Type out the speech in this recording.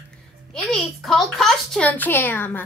It is called Costume Jam.